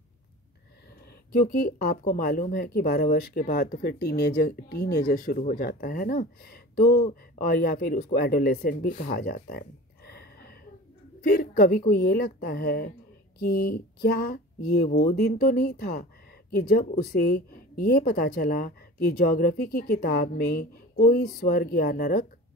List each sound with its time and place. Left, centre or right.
1.3 s speech: left
11.2 s a woman's voice: left